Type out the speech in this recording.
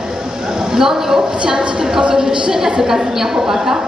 Loniu, chciałam Ci tylko złożyć życzenia z okazji Dnia Chłopaka.